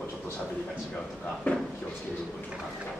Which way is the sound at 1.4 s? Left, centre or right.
Left.